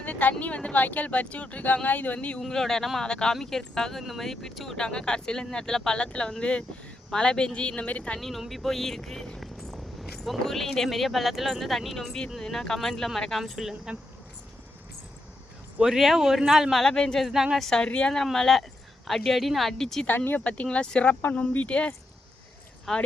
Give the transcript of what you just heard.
வந்து தண்ணி வந்து வாய்க்கால் பறிச்சு விட்ருக்காங்க. இது வந்து இவங்களோட இடமா, அதை காமிக்கிறதுக்காக இந்த மாதிரி பிரித்து விட்டாங்க. கடைசியில் இந்த இடத்துல பள்ளத்தில் வந்து மழை பெஞ்சு இந்த மாதிரி தண்ணி நொம்பி போயிருக்கு. உங்கள் ஊர்லேயும் இதே மாதிரியே பள்ளத்தில் வந்து தண்ணி நொம்பி இருந்ததுன்னா கமெண்ட்டில் மறக்காமல் சொல்லுங்கள். ஒரே ஒரு நாள் மழை பெஞ்சது தாங்க, சரியான மழை. அடி அடின்னு அடித்து தண்ணியை பார்த்தீங்களா சிறப்பாக நொம்பிட்டு.